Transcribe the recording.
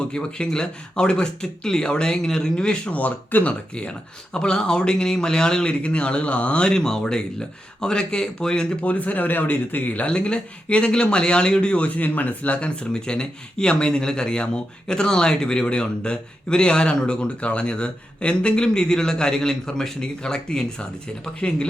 നോക്കി. പക്ഷേങ്കിൽ അവിടെ ഇപ്പോൾ സ്ട്രിക്റ്റ്ലി അവിടെ ഇങ്ങനെ റിനോവേഷൻ വർക്ക് നടക്കുകയാണ്. അപ്പോൾ അവിടെ ഇങ്ങനെ ഈ മലയാളികൾ ഇരിക്കുന്ന ആളുകൾ ആരും അവിടെ ഇല്ല. അവരൊക്കെ പോയി എന്നിട്ട് പോലീസുകാർ അവരെ അവിടെ ഇരുത്തുകയില്ല. അല്ലെങ്കിൽ ഏതെങ്കിലും മലയാളിയോട് ചോദിച്ച് ഞാൻ മനസ്സിലാക്കാൻ ശ്രമിച്ചേനെ, ഈ അമ്മയെ നിങ്ങൾക്കറിയാമോ, എത്ര നാളായിട്ട് ഇവരിവിടെ ഉണ്ട്, ഇവരെ ആരാണ് ഇവിടെ കൊണ്ട് കളഞ്ഞത്, എന്തെങ്കിലും രീതിയിലുള്ള കാര്യങ്ങൾ ഇൻഫർമേഷൻ എനിക്ക് കളക്ട് ചെയ്യാൻ സാധിച്ചേനെ. പക്ഷേ എങ്കിൽ